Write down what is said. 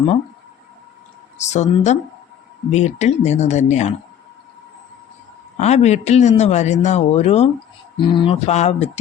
സ്വന്തം വീട്ടിൽ നിന്ന് തന്നെയാണ്. ആ വീട്ടിൽ നിന്ന് വരുന്ന ഓരോ.